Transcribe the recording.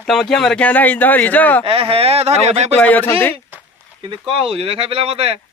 ତମ camera camera ଧରିଛ? ଏ ହେ, ଧରିବା ପାଇଁ ଜିତୁ ଭାଇ ଅଛନ୍ତି। କିନ୍ତୁ କହୁଛୁ ଦେଖା ପିଲା ମତେ।